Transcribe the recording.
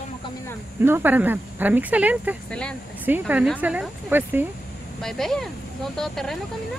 Caminando. No, para mí excelente. Excelente. Sí, para mí excelente. Pues sí. Bye, bella. Son todo terreno caminando.